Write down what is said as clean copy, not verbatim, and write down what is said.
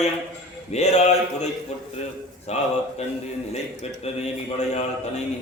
வேறாய் புதைப்பற்று சாவக்கன்று நிலை பெற்ற நேமி படையால் தனை.